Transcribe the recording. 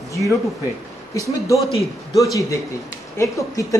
0 to 4। इसमें दो चीज देखते हैं, एक तो कितना।